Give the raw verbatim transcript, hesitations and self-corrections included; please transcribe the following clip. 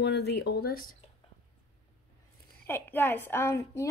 One of the oldest. Hey guys, um, you know.